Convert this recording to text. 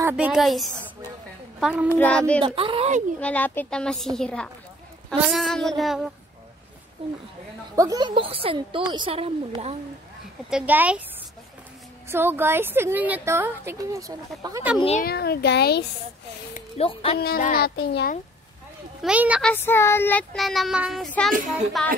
Grabe, guys. Parang may Grabe. Naramdam. Aray! Malapit na masira. Ako na nga maghawak. Huwag mo buksan to. Isara mo lang. Ito, guys. So guys, tignan niyo to. Tignan niyo. So, pakita mo. Tingnan niyo, guys. Look at that. Tingnan natin yan. May nakasulat na namang.